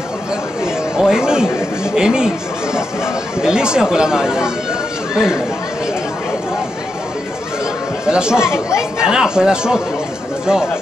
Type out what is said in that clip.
Oh, Emi, Emi, bellissima quella maglia lì. Quella. Quella sotto. Ah no, quella sotto. No.